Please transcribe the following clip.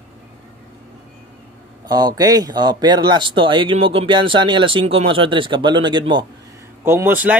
Okay, oh, Perlas to. Ayaw mo kumpiyansa ni alas 5 mga swertres, kabalo na gyud mo. Kung mo slide.